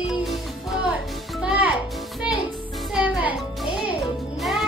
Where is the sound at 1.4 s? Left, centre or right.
Centre.